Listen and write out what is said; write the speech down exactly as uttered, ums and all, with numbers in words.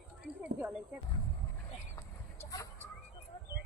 কিসের জল এটা?